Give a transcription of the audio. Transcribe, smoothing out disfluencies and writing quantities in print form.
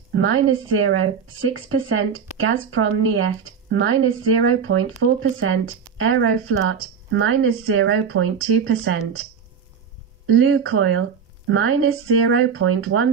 Minus 0.6%, Gazprom Neft, minus 0.4%, Aeroflot, minus 0.2%. Lukoil, minus 0.1.